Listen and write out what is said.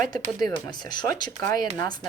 Давайте подивимося, що чекає нас.